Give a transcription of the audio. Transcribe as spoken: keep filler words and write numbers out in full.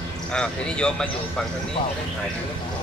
อ้าวทีนี้โยมมาอยู่ฝั่งทางนี้จะได้ถ่ายรูป